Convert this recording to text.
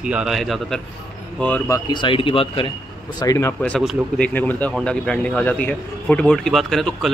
ही आ रहा है ज़्यादातर। और बाकी साइड की बात करें तो साइड में आपको ऐसा कुछ लुक देखने को मिलता है, होंडा की ब्रांडिंग आ जाती है। फुटबोर्ड की बात करें तो कलर।